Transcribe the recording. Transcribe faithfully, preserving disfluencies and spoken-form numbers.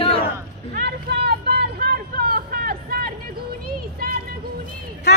حرف اول، حرف آخر، سرنگونی، سرنگونی.